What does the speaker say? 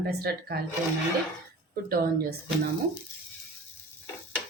పెసరట్టు కాలిపోయిందండి. ఇప్పుడు టర్న్ చేసుకుందాము.